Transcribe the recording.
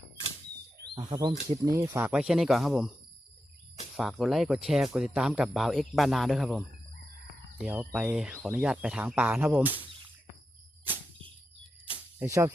ครับผมคลิปนี้ฝากไว้แค่นี้ก่อนครับผม ฝากกดไลค์กดแชร์กดติดตามกับบ่าวเอ็กบ้านนาด้วยครับผม เดี๋ยวไปขออนุญาตไปถางป่านะครับผม ใครชอบ